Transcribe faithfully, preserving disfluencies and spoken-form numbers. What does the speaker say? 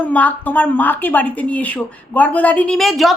মা, তোমার মাকে বাড়িতে নিয়ে এসো। গর্ভধারিণী মেয়ে যত।